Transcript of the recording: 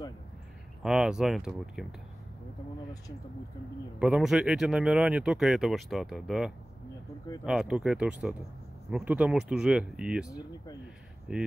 А, занято будет кем-то. Поэтому надо с чем-то будет комбинировать. Потому что эти номера не только этого штата, да? Нет, только этого штата. А, только этого штата. Ну, кто-то, может, уже есть. Наверняка есть.